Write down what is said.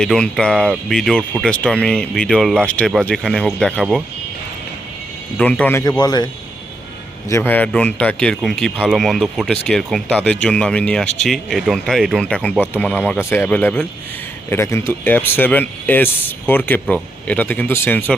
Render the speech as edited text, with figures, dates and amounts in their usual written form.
এই ড্রোনটা ভিডিওর ফুটেজটা আমি ভিডিওর লাস্টে বা যেখানে হোক দেখাবো। ড্রোনটা অনেকে বলে যে ভাইয়া ড্রোনটা কীরকম, কী ভালো মন্দ ফুটেজ কীরকম, তাদের জন্য আমি নিয়ে আসছি এই ড্রোনটা। এই ড্রোনটা এখন বর্তমান আমার কাছে অ্যাভেলেবেল। এটা কিন্তু F7S 4K Pro। এটাতে কিন্তু সেন্সর।